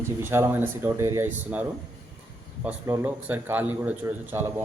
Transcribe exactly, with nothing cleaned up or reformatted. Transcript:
మంచి విశాలమైన sit-out area ఇస్తున్నారు ఫస్ట్ ఫ్లోర్లో. ఒకసారి కాలనీ కూడా చూడొచ్చు, చాలా బాగుంది.